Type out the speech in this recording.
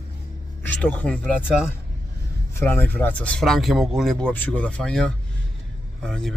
Sztokholm wraca, Franek wraca. Z Frankiem ogólnie była przygoda fajna, ale nie.